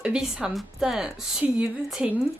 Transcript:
Vi sendte syv ting.